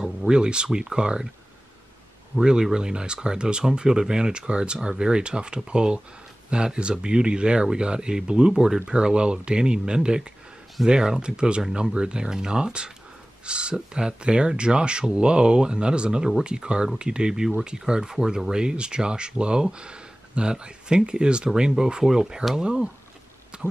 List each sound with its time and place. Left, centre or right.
0.3 s speech: right
2.3 s speech: centre
23.5 s a sound: right